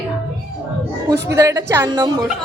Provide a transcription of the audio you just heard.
পুষ্পিতার এটা 4 নম্বর।